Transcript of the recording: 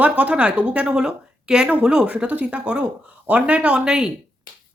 কথা নয়, তবু কেন হলো? কেন হলো সেটা তো চিন্তা করো। অন্যায়টা অন্যায়ই।